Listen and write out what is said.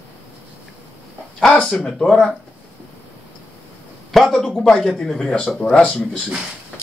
Άσε με τώρα. Πάτα το κουμπάκι γιατί νευρίασα τώρα, άσε με κι εσύ.